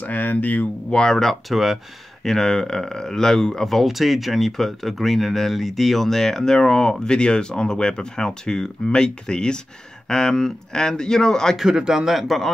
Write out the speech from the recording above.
And you wire it up to a low voltage, and you put a green and LED on there. And there are videos on the web of how to make these. And, you know, I could have done that, but